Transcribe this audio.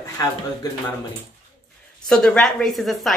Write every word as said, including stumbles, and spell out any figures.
Have a good amount of money. So the rat race is a cycle.